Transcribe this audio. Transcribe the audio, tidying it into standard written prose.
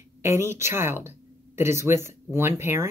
Any child that is with one parent.